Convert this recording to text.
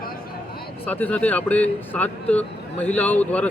સાથે સાથે આપણે 7 મહિલાઓ દ્વારા.